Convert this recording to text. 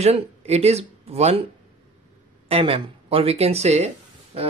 It is 1 mm, or we can say